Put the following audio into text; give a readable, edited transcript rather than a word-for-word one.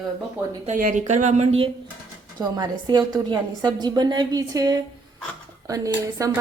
બપોરની તૈયારી કરવા માંડીએ. જો અમારે સેવ તુરિયાની સબ્જી બનાવી છે અને સંભાર.